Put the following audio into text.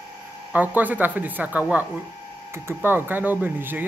Encore cette affaire de Sakawa, quelque part au Ghana ou au Nigeria.